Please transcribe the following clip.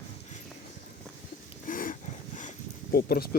По.